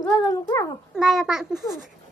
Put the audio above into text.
Bye bye.